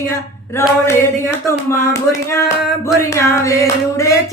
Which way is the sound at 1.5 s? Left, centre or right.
Centre.